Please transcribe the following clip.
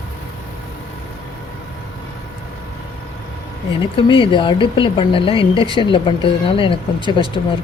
எனக்குமே இது அடுப்பில் பண்ணலை, இண்டக்ஷனில் பண்ணுறதுனால எனக்கு கொஞ்சம் கஷ்டமாக இருக்குது.